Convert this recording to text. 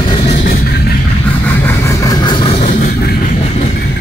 (no speech)